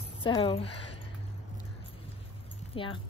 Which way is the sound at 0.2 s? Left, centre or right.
Centre.